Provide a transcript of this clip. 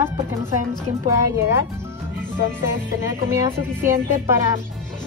Porque no sabemos quién pueda llegar. Entonces, tener comida suficiente para